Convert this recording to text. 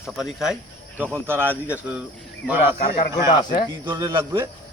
পানি খাই, তখন তারা জিজ্ঞেস করে মাল আছে? কার কার গোটা আছে? হ্যাঁ, কি ধরনের লাগবে।